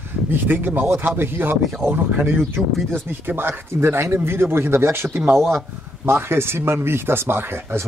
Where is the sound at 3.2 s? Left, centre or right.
Right.